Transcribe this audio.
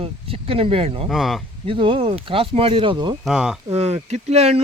ಚಿಕ್ಕ ನಿಂಬೆ ಹಣ್ಣು. ಇದು ಕ್ರಾಸ್ ಮಾಡಿರೋದು. ಕಿತ್ಲೆ ಹಣ್ಣು.